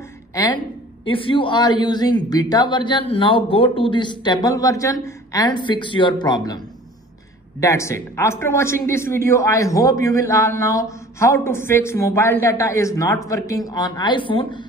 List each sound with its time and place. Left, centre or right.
0.3 s a woman's voice: centre
7.6 s a man's voice: centre